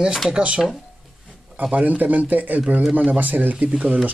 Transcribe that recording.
En este caso, aparentemente el problema no va a ser el típico de los